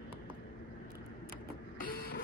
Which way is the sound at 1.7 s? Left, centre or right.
Left.